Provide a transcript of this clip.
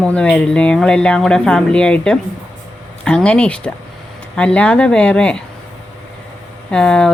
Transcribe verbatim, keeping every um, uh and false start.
മൂന്ന് പേരില്ലേ, ഞങ്ങളെല്ലാം കൂടെ ഫാമിലിയായിട്ട് അങ്ങനെ ഇഷ്ടമാണ്. അല്ലാതെ വേറെ.